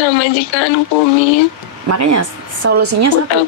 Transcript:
Majikanku, Miss. Makanya solusinya satu.